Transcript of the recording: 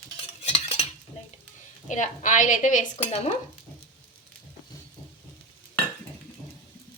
ఇలా ఆయిల్ అయితే వేసుకుందాము.